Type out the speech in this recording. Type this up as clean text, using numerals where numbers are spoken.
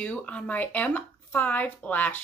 On my M5 lash.